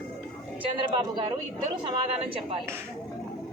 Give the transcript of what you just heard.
చంద్రబాబు గారు ఇద్దరూ సమాధానం చెప్పాలి.